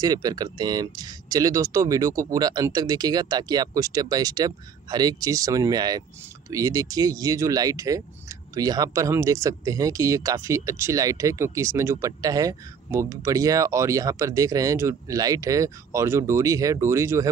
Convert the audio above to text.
Repair करते हैं। चलिए दोस्तों, वीडियो को पूरा अंत तक देखिएगा ताकि आपको step by step हर एक चीज़ समझ में आए। तो ये देखिए, ये जो लाइट है तो यहाँ पर हम देख सकते हैं कि ये काफ़ी अच्छी लाइट है, क्योंकि इसमें जो पट्टा है वो भी बढ़िया है। और यहाँ पर देख रहे हैं जो लाइट है और जो डोरी है, डोरी जो है।